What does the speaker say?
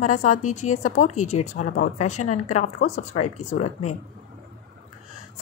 हमारा साथ दीजिए, सपोर्ट कीजिए It's all about fashion and craft को सब्सक्राइब की सूरत में।